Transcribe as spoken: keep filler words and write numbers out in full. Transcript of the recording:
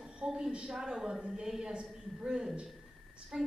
Hulking shadow of the A S B bridge.